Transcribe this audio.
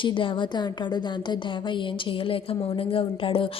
దేవతో అంటాడు. దాంతో దేవ ఏం చేయలేక మౌనంగా ఉంటాడు.